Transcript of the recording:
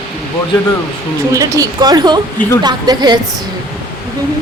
পর্যায়টা শুরু। চুলটা ঠিক করো, কি করে? টাক দেখা যাচ্ছে।